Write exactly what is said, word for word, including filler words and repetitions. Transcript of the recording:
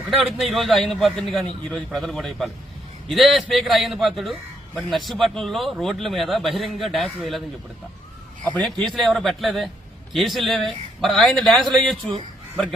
ఒకటే అడుగుతున్నా, ఈ రోజు అయ్యన్న పాత్రుడిని కానీ ఈ రోజు ప్రజలు కూడా చెప్పాలి. ఇదే స్పీకర్ అయ్యన్న పాత్రుడు మరి నర్సీపట్నంలో రోడ్ల మీద బహిరంగ డ్యాన్స్ వేయలేదని చెప్పుడుతున్నా. అప్పుడు ఏం కేసులు ఎవరో పెట్టలేదే, కేసులు లేవే. మరి ఆయన డ్యాన్సులు వేయొచ్చు మరి.